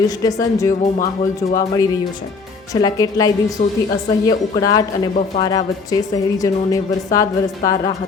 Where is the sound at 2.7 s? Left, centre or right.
Centre.